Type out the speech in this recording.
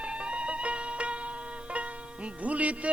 ভুলিতে।